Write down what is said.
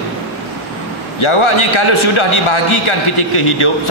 Jawabnya, kalau sudah dibahagikan ketika hidup.